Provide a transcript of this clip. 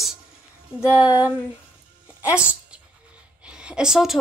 The Esoto